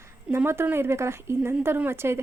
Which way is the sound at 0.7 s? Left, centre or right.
Right.